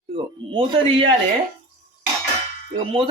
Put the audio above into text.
ఇగో మూత తీయాలి. ఇగో మూత.